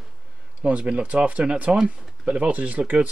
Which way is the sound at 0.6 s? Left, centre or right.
Right.